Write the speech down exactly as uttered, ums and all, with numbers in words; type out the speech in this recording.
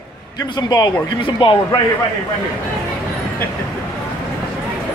Give me some ball work. Give me some ball work. Right here, right here, right here.